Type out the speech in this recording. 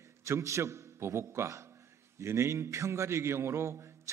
정치적 보복과 연예인 편가르기용으로.